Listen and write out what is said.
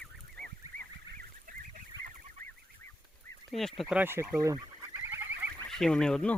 Звісно, краще, коли всі вони одного.